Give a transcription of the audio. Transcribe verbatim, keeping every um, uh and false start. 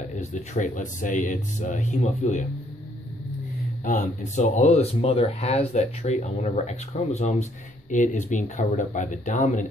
Is the trait. Let's say it's uh, hemophilia. Um, and so although this mother has that trait on one of her X chromosomes, it is being covered up by the dominant.